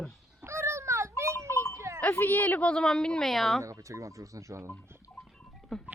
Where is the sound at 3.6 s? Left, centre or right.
Right.